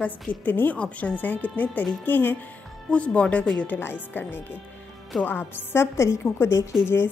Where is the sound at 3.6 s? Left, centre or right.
Left.